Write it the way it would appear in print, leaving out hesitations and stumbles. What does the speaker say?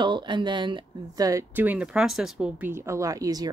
And then the doing the process will be a lot easier.